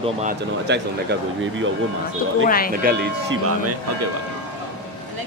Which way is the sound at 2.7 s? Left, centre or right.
Right.